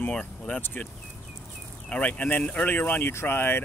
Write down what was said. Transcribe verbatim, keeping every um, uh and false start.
More. Well, that's good. All right, and then earlier on you tried.